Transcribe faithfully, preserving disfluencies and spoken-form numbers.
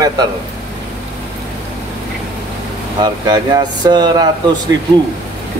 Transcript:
Harganya seratus ribu.